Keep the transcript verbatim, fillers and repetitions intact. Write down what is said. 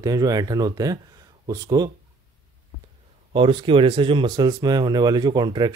हैं, जो ऐंठन होते हैं उसको, और उसकी वजह से जो मसल्स में होने वाले जो कॉन्ट्रैक्शन।